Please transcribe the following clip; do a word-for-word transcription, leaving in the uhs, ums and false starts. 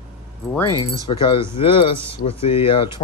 Rings, because this with the uh,